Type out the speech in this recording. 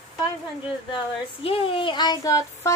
$500. Yay! I got